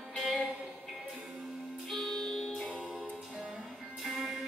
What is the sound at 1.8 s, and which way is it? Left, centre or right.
Music, centre.